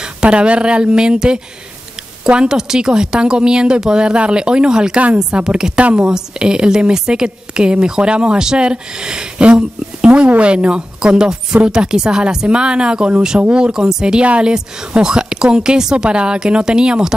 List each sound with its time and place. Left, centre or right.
0.0 s a woman's voice: centre
14.2 s speech: right
14.5 s a woman's voice: centre